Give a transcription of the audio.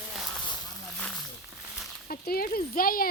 আর তুই একটু যাই।